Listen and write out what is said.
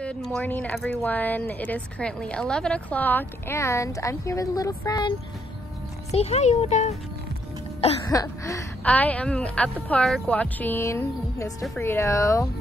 Good morning, everyone. It is currently 11 o'clock and I'm here with a little friend. Say hi, Yoda. I am at the park watching Mr. Frito.